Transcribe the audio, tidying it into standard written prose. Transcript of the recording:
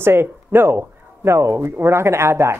Say, no, no, we're not going to add that.